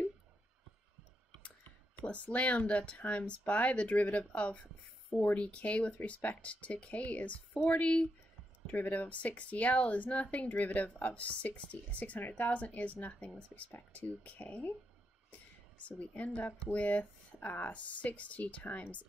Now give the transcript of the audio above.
Plus lambda times by the derivative of 40k with respect to k is 40. Derivative of 60L is nothing. Derivative of 600,000 is nothing with respect to k. So we end up with 60 times